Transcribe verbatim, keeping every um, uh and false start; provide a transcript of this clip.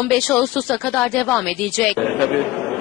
on beş Ağustos'a kadar devam edecek. Tabii.